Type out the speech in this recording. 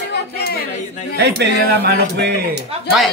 Ey, pedí la mano, pues. Vaya.